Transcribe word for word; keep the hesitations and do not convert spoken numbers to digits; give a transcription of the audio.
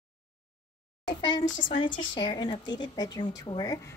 Hi friends, just wanted to share an updated bedroom tour.